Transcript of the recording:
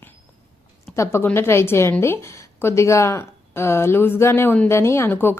తప్పకుండా ట్రై చేయండి. కొద్దిగా లూజ్గానే ఉందని అనుకో.